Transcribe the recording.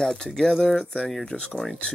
Tab together, then you're just going to